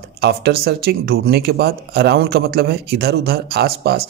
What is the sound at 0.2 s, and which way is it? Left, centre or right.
Speech, right.